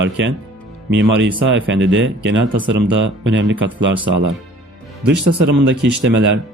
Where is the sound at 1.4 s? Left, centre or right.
Right.